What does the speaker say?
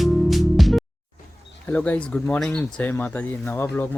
Hello guys, good morning, જય માતાજી. નવા બ્લોગમાં.